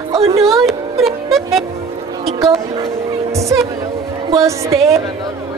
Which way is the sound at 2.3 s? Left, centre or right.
Centre.